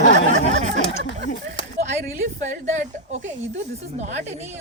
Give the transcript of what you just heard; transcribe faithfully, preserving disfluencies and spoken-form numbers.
I really felt that, okay, ಇದು this is not any.